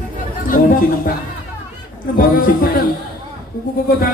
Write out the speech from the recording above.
Ono sing nembang. Ono sing nyanyi. Kuku.